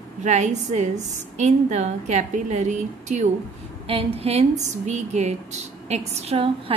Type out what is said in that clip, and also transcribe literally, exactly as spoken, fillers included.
rises in the capillary tube and hence we get extra.